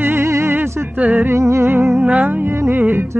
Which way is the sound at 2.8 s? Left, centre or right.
Right.